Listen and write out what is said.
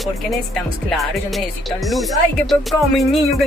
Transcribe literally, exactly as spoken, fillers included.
¿Por qué necesitamos? Claro, ellos necesitan luz. Ay, qué pecado, mi niño que